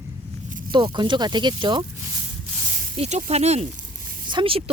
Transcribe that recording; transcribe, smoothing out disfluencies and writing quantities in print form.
또 건조가 되겠죠. 이 쪽파는 30도.